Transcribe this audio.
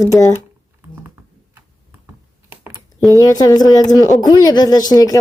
Ja nie wiem, co bym zrobił, jakbym ogólnie bez leczenia grał.